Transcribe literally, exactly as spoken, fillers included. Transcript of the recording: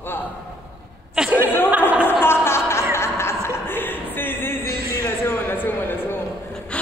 Va. Lo asumo. Sí, sí, sí, sí, lo asumo, lo asumo, lo asumo.